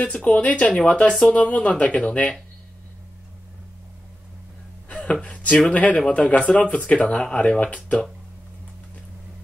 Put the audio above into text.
こうお姉ちゃんに渡しそうなもんなんだけどね。自分の部屋でまたガスランプつけたな、あれはきっと。